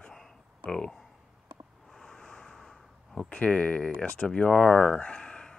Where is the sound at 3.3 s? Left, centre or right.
Left.